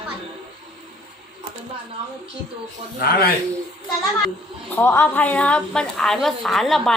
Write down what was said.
เอาเป็นว่าน้องคิดดูคนที่ สาอะไร ขออภัยนะครับ มันอ่านว่าสารระบ